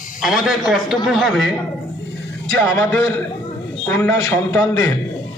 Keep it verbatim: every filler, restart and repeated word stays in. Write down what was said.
আমাদের কর্তব্য হবে যে আমাদের কন্যা সন্তানদের।